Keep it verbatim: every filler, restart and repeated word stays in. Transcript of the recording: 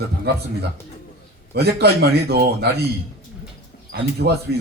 반갑습니다. 어제까지만 해도 날이 안 좋았습니다.